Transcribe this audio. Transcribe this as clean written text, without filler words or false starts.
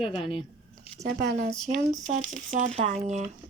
Zadanie. Trzeba rozwiązać zadanie.